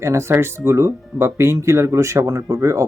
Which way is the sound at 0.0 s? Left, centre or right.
Right.